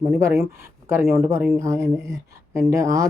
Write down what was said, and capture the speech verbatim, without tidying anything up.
രുക്മിണി പറയും, കരഞ്ഞുകൊണ്ട് പറയും, എന്റെ ആ.